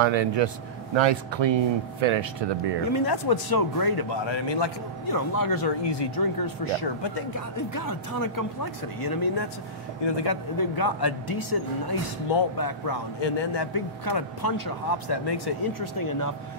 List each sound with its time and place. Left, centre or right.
0.0 s speech: right
3.1 s a man's voice: left